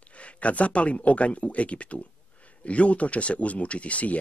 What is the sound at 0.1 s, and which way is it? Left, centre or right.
Speech, left.